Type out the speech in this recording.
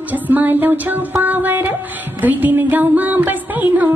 चस्मा लाउँछौ पावर, दुई दिन गाउँमा बस्दैनौ।